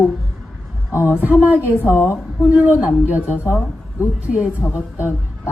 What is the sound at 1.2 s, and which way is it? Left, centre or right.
A woman's voice, right.